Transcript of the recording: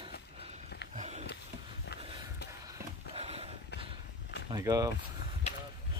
Assalamualaikum.